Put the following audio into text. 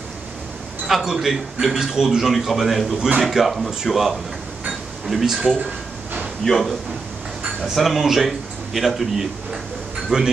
À côté, le bistrot de Jean-Luc Rabanel, rue des Carmes sur Arles. Le bistrot, Iode, la salle à manger et l'atelier. Venez.